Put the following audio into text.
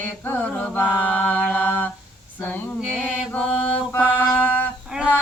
करू बाळा, संगे गोपाळा.